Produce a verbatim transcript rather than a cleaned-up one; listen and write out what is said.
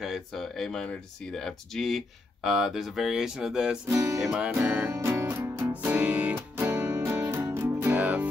Okay, so A minor to C to F to G. Uh, there's a variation of this, A minor, C, F.